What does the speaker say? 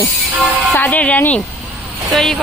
ছাদের রানিং তৈরি।